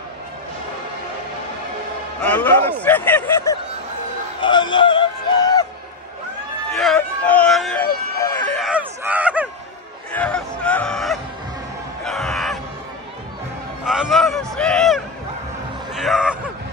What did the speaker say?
I love to see it. I love to see it. Yes, boy. Yes, boy. Yes, sir. Yes, sir. Ah. I love to see it. Yeah.